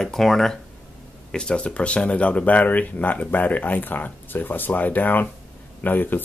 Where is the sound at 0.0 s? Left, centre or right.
Centre.